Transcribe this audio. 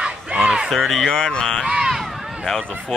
On the 30-yard line. That was a 4.